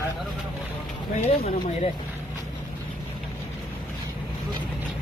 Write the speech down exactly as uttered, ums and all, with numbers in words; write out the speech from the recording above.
Mayre mana mayre.